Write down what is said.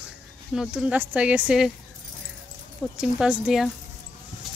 নতুন রাস্তা গেছে পশ্চিম পাশ দিয়া।